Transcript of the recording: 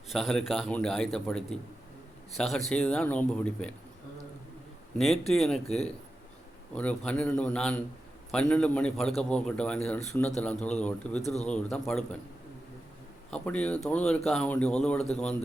சஹருக்காக வேண்டி ஆயத்தப்படுத்தி சஹர் செய்து தான் நோன்பு பிடிப்பேன். நேற்று எனக்கு ஒரு 12, நான் 12 மணி படுக்க போகக்கிட்ட வாங்கி சுண்ணத்தெல்லாம் தொழுது போட்டு வித்திரு தொழுது தான் படுப்பேன். அப்படி தொழுவதற்காக வேண்டி ஒதுவிடத்துக்கு வந்து.